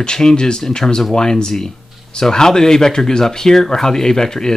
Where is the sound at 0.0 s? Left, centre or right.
Centre.